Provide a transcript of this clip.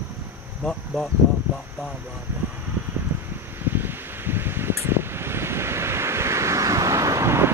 Ba, ba, ba, ba, ba, ba, ba.